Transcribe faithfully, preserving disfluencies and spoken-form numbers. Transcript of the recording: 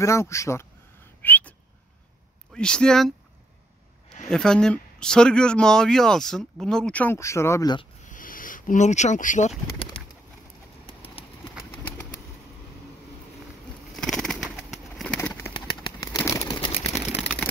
Deviren kuşlar. İşte. İsteyen efendim sarı göz maviyi alsın. Bunlar uçan kuşlar abiler. Bunlar uçan kuşlar.